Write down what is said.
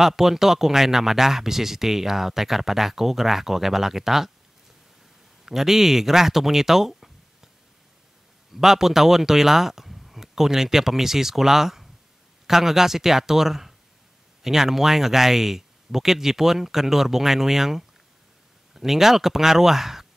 Ba pun tu aku enggai enda madah bisi siti utai ka padah aku gerah aku ngagai bala kita. Nyadi gerah tu munyi tu. Ba pun taun tu ila aku nyelinting pemisi sekula ka ngaga siti atur inya nemuai ngagai Bukit Jipun ke endur Bungai Nuing ninggalka pengaruh.